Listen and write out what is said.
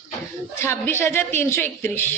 26,331।